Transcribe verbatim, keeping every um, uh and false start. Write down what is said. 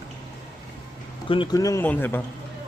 근, 근육몬 해봐.